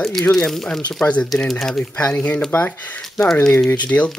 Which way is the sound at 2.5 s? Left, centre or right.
Left.